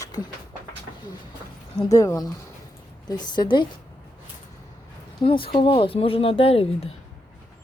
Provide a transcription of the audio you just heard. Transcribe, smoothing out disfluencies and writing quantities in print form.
А де вона? Десь сидить? Вона сховалась, може, на дереві де.